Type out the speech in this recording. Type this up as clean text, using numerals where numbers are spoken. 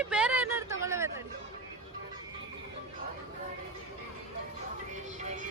ಬೇರೆ ಏನಾದ್ರು ತಗೊಳ್ಳವೆ ನೋಡಿ.